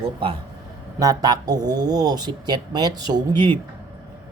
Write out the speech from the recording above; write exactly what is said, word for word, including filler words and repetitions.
หัวป่า หน้าตักโอ้โหสิบเจ็ดเมตร สูงยี่